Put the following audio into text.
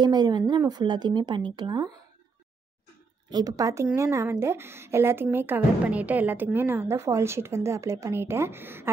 இதே மாதிரி வந்து நம்ம ஃபுல்லாத்தையுமே பண்ணிக்கலாம். இப்போ பார்த்திங்கன்னா நான் வந்து எல்லாத்தையுமே கவர் பண்ணிவிட்டேன். எல்லாத்துக்குமே நான் வந்து ஃபால் ஷீட் வந்து அப்ளை பண்ணிட்டேன்.